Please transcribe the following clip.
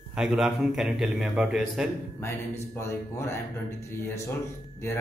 Hi, good afternoon. Can you tell me about yourself? My name is Pradeep Kumar. I am 23 years old. There